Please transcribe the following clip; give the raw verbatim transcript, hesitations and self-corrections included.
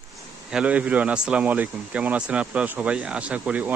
Hello everyone, আসসালামু আলাইকুম। কেমন আছেন আপনারা সবাই? আশা করি।